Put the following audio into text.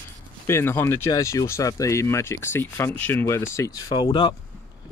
Being the Honda Jazz, you also have the magic seat function where the seats fold up.